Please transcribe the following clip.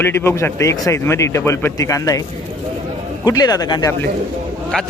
Quality बघू शकता, एक साईज मध्ये डबल पत्ती कांदा आहे. कुठले दादा कांदे आपले? का?